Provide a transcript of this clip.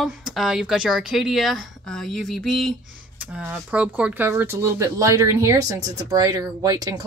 You've got your Arcadia UVB probe cord cover. It's a little bit lighter in here since it's a brighter white and